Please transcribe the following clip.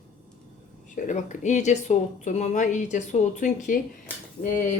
Şöyle bakın, iyice soğuttum ama iyice soğutun ki.